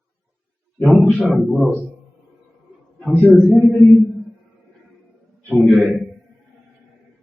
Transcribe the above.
영국 사람이 뭐라고 써? 당신은 세계적인 종교의.